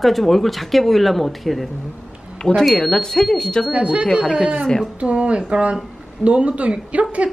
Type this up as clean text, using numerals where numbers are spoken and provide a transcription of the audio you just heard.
약간 좀 얼굴 작게 보이려면 어떻게 해야 되는 거예요? 어떻게 해요? 나 쉐딩 진짜 선생님 못해요. 가르쳐주세요. 보통 약간 너무 또 이렇게.